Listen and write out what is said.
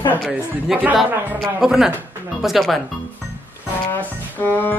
Guys, jadinya kita Pernah. Oh, pernah? Pas kapan? Pas ke